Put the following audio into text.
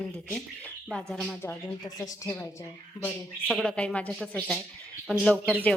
देते. बाजार माझा अजून तसंच ठेवायचं आहे. बरे, सगळं काही माझं तसंच आहे, पण लवकर जेव.